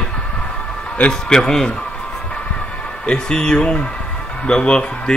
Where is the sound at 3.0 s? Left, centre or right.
Centre.